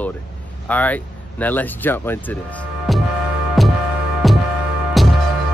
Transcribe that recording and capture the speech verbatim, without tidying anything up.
All right, now let's jump into this.